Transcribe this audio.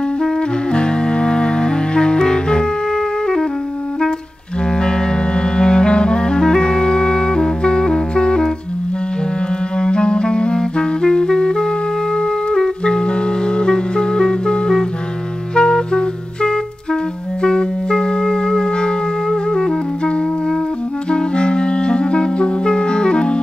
(no speech)